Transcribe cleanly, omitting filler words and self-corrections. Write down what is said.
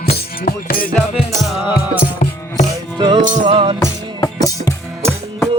মুছে যাবে না হয়তো অনেক। বন্ধু।